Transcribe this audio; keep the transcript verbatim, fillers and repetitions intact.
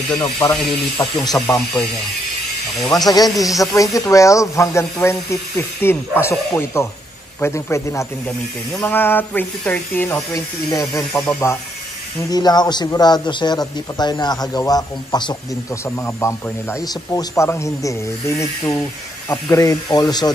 Don't know, parang ililipat yung sa bumper niya. Okay, once again, this is a twenty twelve hanggang twenty fifteen. Pasok po ito. Pwedeng pwede natin gamitin. Yung mga twenty thirteen o twenty eleven pababa, hindi lang ako sigurado, sir, at di pa tayo nakakagawa kung pasok din to sa mga bumper nila. I suppose parang hindi eh. They need to upgrade also.